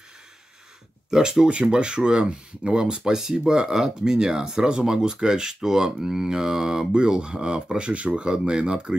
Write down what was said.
Так что очень большое вам спасибо от меня. Сразу могу сказать, что был в прошедшие выходные на открытии.